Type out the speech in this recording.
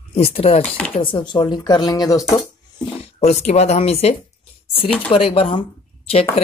इस तरह अच्छी तरह से सोल्डरिंग कर लेंगे दोस्तों। और इसके बाद हम इसे सीरीज पर एक बार हम चेक करें।